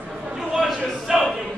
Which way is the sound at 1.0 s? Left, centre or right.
Centre.